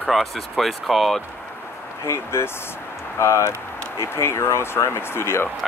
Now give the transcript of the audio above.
Across this place called PaintThis, a paint your own ceramic studio.